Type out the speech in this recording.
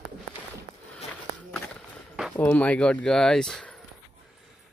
Oh my God, guys.